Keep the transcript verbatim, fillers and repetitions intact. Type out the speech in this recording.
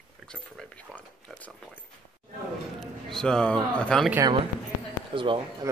Except for maybe fun at some point. So I found a camera as well. And